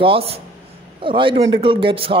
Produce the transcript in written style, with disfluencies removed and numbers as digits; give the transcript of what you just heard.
Because right ventricle gets